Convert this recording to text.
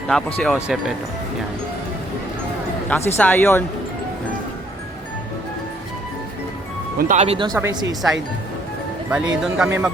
Tapos si Osep ito. Yan. Kasi Sayon. Yan. Punta kami doon sa may seaside. Bali doon kami mag